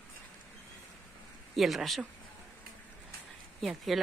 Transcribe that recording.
Y el raso. Y el cielo.